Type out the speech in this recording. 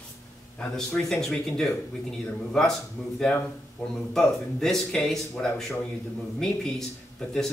Now there's three things we can do. We can either move us, move them, or move both. In this case, what I was showing you, the move me piece, but this